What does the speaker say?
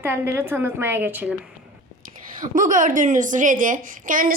Karakterleri tanıtmaya geçelim. Bu gördüğünüz Red'i kendisi.